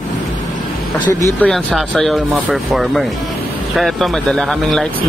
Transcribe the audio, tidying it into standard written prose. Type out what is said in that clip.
Kasi dito yan sasayaw yung mga performer. Kaya ito, may dala kaming lights.